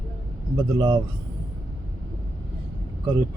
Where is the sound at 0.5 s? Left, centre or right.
Centre.